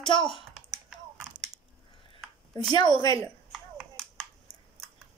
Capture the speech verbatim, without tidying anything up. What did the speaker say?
Attends. Viens, Aurel.